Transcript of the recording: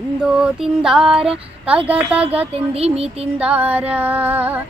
തിന്തോ തിന്താര തക തക തെന്തിമി തിന്താര.